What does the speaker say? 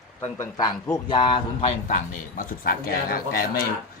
ต่างๆ พวกยาสมุนไพรต่างๆเนี่ยมาศึกษาแกนะแกไม่